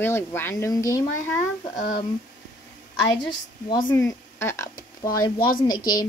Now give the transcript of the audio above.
Really random game I have. I just wasn't, well, it wasn't a game.